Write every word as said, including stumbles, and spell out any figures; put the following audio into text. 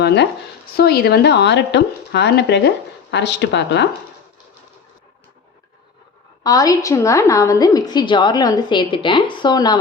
So இது வந்து ஆறட்டும். ஆறின பிறகு அரைச்சிட்டு பார்க்கலாம். ஆறிடுச்சுங்க. நான் வந்து மிக்சி ஜாரில் வந்து சேர்த்துட்டேன். ஸோ நான்.